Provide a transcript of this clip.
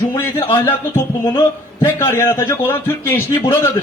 Cumhuriyet'in ahlaklı toplumunu tekrar yaratacak olan Türk gençliği buradadır.